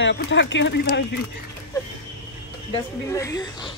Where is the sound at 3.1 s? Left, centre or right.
Centre.